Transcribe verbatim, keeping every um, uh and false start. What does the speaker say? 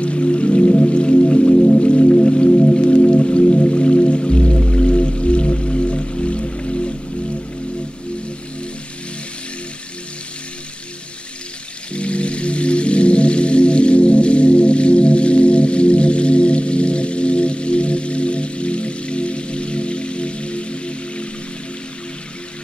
(no speech)